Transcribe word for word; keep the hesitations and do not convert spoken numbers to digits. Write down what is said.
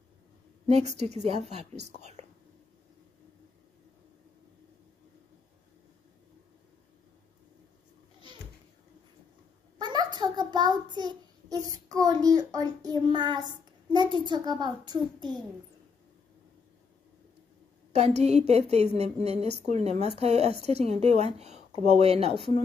Next week ziyavalwa izikolo. But not talk about isikoli or i-mask. Not to talk about two things. Kanti ii-birthdays ne-school nemask asithethi ngento eyi-one ngoba wena ufuna.